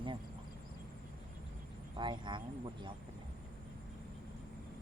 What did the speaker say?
แนว ปลายหางมันบ่เหนียวปานใด